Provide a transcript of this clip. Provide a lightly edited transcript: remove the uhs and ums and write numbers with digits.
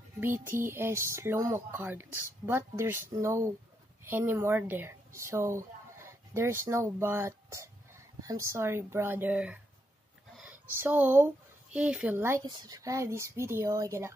BTS Slowmo cards, but there's no anymore there. So there's no but. I'm sorry, brother. So if you like and subscribe this video, I'm gonna